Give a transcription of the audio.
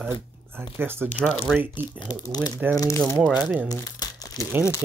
I guess the drop rate went down even more. I didn't get anything.